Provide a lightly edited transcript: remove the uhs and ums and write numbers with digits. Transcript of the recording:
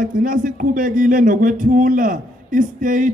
Gcina siqhubekile nokwethula istate.